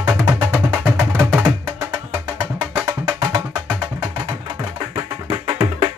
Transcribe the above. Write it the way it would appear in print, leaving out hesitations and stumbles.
(no speech)